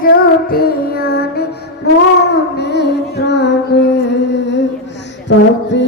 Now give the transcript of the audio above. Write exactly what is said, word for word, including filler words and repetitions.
জ্যোতি আনে মনে প্রাণে। পাপি।